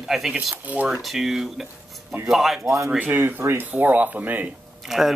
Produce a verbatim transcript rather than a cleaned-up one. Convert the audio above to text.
I think it's four to You got one, five to three. two, three, four off of me. And